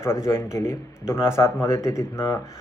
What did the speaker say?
Rashtrawadi join केली. 2007मध्ये ते तिथनं.